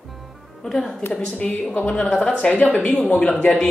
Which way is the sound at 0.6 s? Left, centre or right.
Centre.